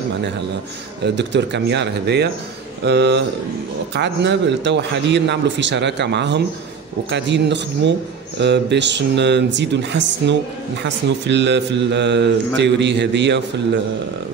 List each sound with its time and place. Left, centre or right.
1.0 s speech: right